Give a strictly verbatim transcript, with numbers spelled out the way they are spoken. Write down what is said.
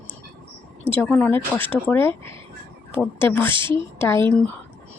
যখন অনেক কষ্ট করে পড়তে বসি, টাইম।